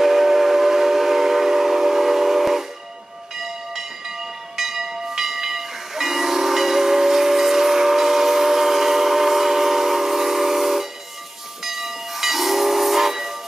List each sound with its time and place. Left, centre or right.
0.0 s train: centre
4.6 s hiss: centre